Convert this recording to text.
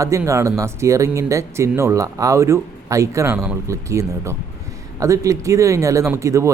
ആദ്യം കാണുന്ന സ്റ്റിയറിങ്ങിന്റെ ചിഹ്നമുള്ള ആ ഒരു ഐക്കണാണ് നമ്മൾ ക്ലിക്ക് ചെയ്യുന്നത് കേട്ടോ. അത് ക്ലിക്ക് ചെയ്ത് കഴിഞ്ഞാൽ നമുക്കിതുപോലെ.